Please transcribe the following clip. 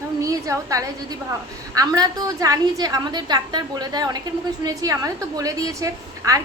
নিয়ে যাও, তাহলে যদি আমরা তো জানি যে আমাদের ডাক্তার বলে দেয়, অনেকের মুখে শুনেছি, আমাদের তো বলে দিয়েছে আর।